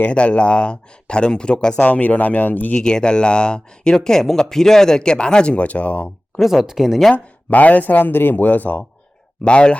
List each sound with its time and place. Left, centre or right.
0.1 s speech: left
1.8 s speech: left
2.7 s speech: centre
6.4 s speech: centre
7.1 s speech: left
9.4 s speech: left